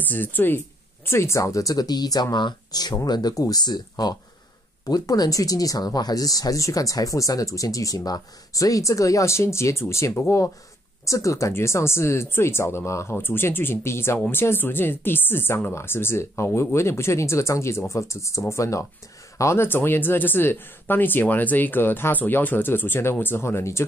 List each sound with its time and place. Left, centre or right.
0.1 s speech: left